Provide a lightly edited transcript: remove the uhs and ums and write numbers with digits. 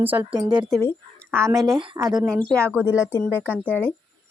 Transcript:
ಸ್ವಲ್ಪ ತಿಂದಿರ್ತೀವಿ, ಆಮೇಲೆ ಅದು ನೆನಪೇ ಆಗೋದಿಲ್ಲ ತಿನ್ಬೇಕಂತೇಳಿ.